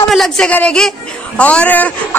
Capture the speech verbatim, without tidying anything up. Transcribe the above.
हम अलग से करेंगे। और।